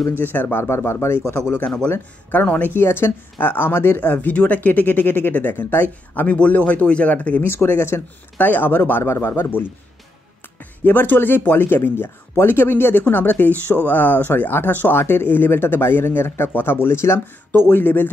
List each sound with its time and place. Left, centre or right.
0.1 s speech: left
0.7 s speech: left
1.8 s speech: left
6.2 s speech: left
7.4 s speech: left
8.4 s speech: left
9.0 s speech: left
17.5 s speech: left